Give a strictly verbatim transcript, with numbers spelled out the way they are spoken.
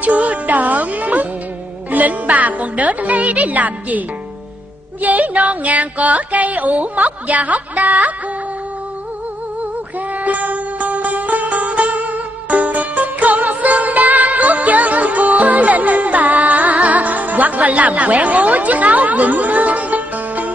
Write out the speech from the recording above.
Chúa đã mất. Lệnh bà còn đến đây để làm gì? Với non ngàn cỏ cây ủ mốc và hốc đá khô khan, không xứng đáng gót chân của lệnh bà, hoặc là làm quen ố chiếc áo quần nương.